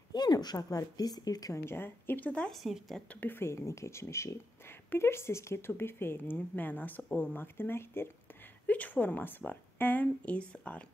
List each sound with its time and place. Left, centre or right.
0.1 s a woman's voice: left
1.6 s a woman's voice: left
2.5 s speech: centre
3.2 s a woman's voice: left
3.5 s a woman's voice: left
8.6 s a woman's voice: left